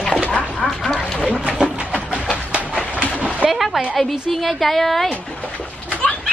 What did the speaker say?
Chay hát bài ABC nghe Chay ơi.